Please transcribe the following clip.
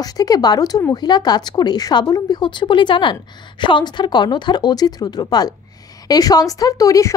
10 থেকে 12 জন মহিলা কাজ করে স্বাবলম্বী হচ্ছে বলে জানান সংস্থার কর্ণধার অজিত রুদ্রপাল। এই সংস্থার তৈরি।